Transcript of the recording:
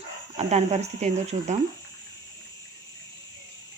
దాని పరిస్థితి ఏందో చూద్దాం.